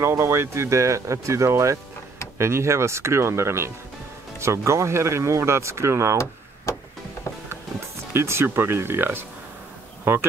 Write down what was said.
All the way to the left, and you have a screw underneath. So go ahead and remove that screw now. It's super easy, guys. Okay.